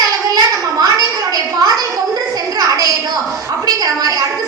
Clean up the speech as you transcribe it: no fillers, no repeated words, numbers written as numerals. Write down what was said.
அளவில் நம்ம மாணவிகளுடைய பாடல் கொண்டு சென்று அடையணும் அப்படிங்கிற மாதிரி. அடுத்து.